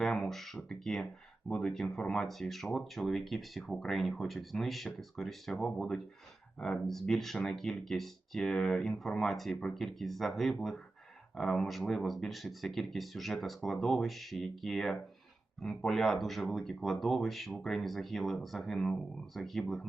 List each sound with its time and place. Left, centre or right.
0.0 s speech: centre